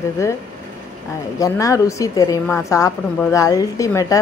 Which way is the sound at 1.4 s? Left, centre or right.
Centre.